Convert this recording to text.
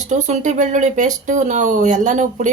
ಶುಂಠಿ ಬೆಳ್ಳುಳ್ಳಿ ಪೇಸ್ಟು ನಾವು ಎಲ್ಲನೂ ಪುಡಿ.